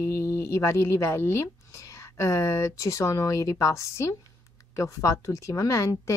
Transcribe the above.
I vari livelli, ci sono i ripassi che ho fatto ultimamente.